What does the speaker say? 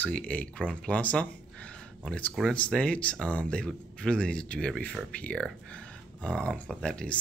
See a Crowne Plaza on its current state. They would really need to do a refurb here, but that is